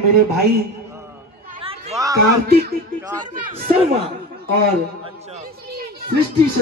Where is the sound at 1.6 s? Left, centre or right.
Centre.